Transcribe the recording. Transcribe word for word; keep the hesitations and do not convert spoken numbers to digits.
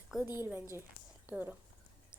Değil bence. Doğru.